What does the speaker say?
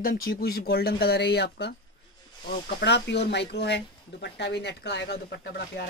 एकदम चीकू golden colour है ये आपका, और कपड़ा प्योर माइक्रो है, दुपट्टा भी नेट का आएगा, दुपट्टा बड़ा प्यारा।